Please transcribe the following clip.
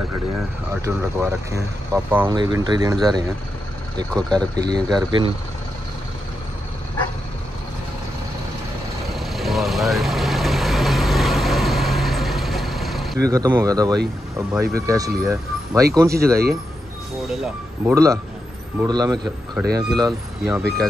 खड़े हैं, आरटीओ ने रखवा रखे हैं। पापा आओगे एंट्री देने जा रहे हैं। देखो क्या रुपये लिए क्या रुपये नहीं। भी खत्म हो गया था भाई, अब भाई पे कैश लिया है। भाई कौन सी जगह है ये? बोडला। बोडला, बोडला में खड़े हैं फिलहाल। यहाँ पे कैश।